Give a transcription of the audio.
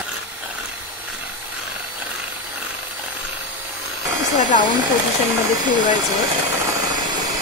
असं राऊंड पोझिशनमध्ये फिरवायचं.